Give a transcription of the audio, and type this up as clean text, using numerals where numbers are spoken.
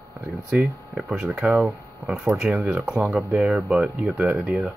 As you can see, it pushes the cow. Unfortunately, there's a clunk up there, but you get the idea.